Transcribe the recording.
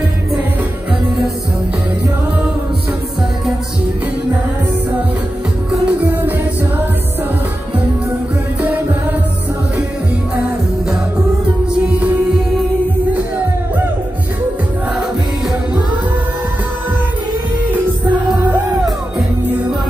때 하늘에서 내려온 천사같이 빛났어. 궁금해졌어. 넌 누굴 닮았어 그리 아름다운지. I'll be your morning star and you are.